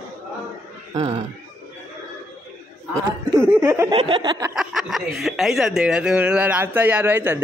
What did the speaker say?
हाँ, ऐसा देख रहा तू रास्ता जा रहा है, ऐसा।